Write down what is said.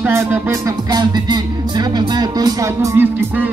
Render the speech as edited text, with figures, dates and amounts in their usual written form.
Об этом каждый день. Серега знает только одну виски.